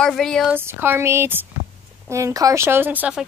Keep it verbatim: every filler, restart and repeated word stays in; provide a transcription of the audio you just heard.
Car videos, car meets, and car shows and stuff like